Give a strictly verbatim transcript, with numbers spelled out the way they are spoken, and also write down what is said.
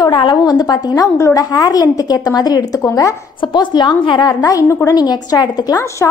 அளவும் வந்து பார்த்தீங்கன்னா உங்களோட ஹேர் லென்த்துக்கு ஏற்ற மாதிரி எடுத்துக்கோங்க. சப்போஸ் லாங் ஹேராக இருந்தால் இன்னும் கூட நீங்கள் எக்ஸ்ட்ரா எடுத்துக்கலாம்.